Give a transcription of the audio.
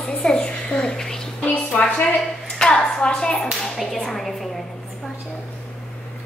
This is really pretty. Can you swatch it? Oh, swatch it? Okay. Like get some on your finger and then swatch it.